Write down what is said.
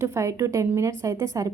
5 to 10 minutes అయితే.